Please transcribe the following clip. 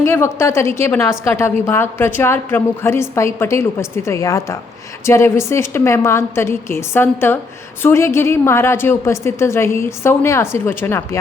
વક્તા તરીકે બનાસકાંઠા વિભાગ પ્રચાર પ્રમુખ હરીશભાઈ પટેલ ઉપસ્થિત રહ્યા હતા, જ્યારે વિશિષ્ટ મહેમાન તરીકે સંત સૂર્યગીરી મહારાજે ઉપસ્થિત રહી સૌને આશીર્વચન આપ્યા.